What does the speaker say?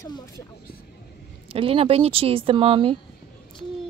Some more flowers. Elina, bëj një cheese të mami.